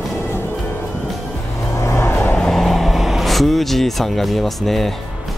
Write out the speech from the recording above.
富士山が見えますね。